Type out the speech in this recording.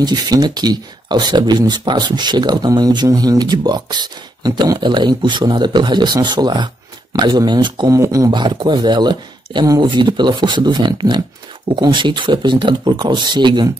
Fina que, ao se abrir no espaço, chega ao tamanho de um ringue de boxe. Então, ela é impulsionada pela radiação solar, mais ou menos como um barco à vela é movido pela força do vento, né? O conceito foi apresentado por Carl Sagan.